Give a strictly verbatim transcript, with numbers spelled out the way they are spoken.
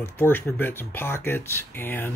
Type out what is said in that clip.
With Forstner bits and pockets and